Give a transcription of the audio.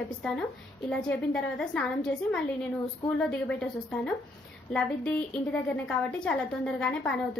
చేపిస్తాను. ఇలా చేపిన తర్వాత స్నానం చేసి మళ్ళీ నేను స్కూల్లో దిగబెట్టేసి వస్తాను. లవిద్ది ఇంటి దగ్గరనే కాబట్టి చాలా తొందరగానే పని అవుతుంది.